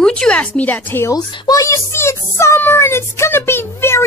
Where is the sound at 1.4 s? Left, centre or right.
Left.